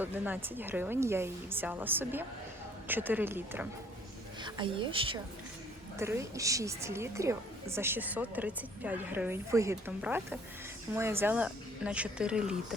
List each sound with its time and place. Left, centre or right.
0.0 s a woman's voice: centre